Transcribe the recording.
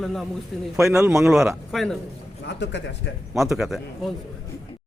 ಮುಗಿಸ್ತೀನಿ. ಫೈನಲ್ ಮಂಗಳವಾರ. ಫೈನಲ್. ಮಾತುಕತೆ ಅಷ್ಟೇ. ಮಾತುಕತೆ. ಹ್ಞೂ ಸರ್.